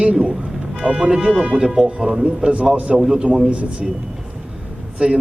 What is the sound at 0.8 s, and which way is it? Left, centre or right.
A man's voice, right.